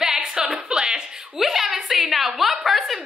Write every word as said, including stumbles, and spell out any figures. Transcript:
Backs on the Flash. We haven't seen not one person.